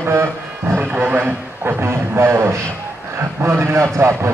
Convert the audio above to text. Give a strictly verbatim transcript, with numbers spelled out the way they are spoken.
Sunt oameni, copii valoroși. Bună dimineața!